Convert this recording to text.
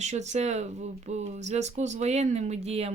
Що це в зв'язку з воєнними діями.